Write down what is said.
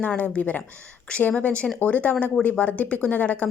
വിവരം. ക്ഷേമ പെൻഷൻ ഒരു തവണ കൂടി വർദ്ധിപ്പിക്കുന്നതടക്കം.